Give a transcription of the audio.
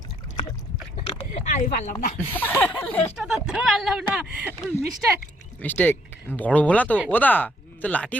আমি পারলাম না, লেজটা ধরতে পারলাম না, মিস্টেক। মিস্টেক। বড় ভোলা তো ওদা তো লাঠি।